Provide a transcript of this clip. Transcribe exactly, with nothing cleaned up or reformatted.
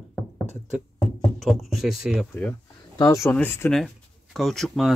Tık tık tok sesi yapıyor. Daha sonra üstüne kauçuk malzeme.